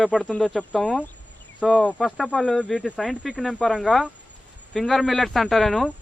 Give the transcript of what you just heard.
ఉపయోగపడుతుందో చెప్తాము. So first of all వీటి సైంటిఫిక్ నేమ్ పరంగా ఫింగర్ మిల్లెట్స్ అంటారు.